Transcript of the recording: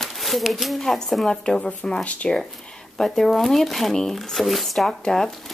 because I do have some left over from last year. But they were only a penny, so we stocked up.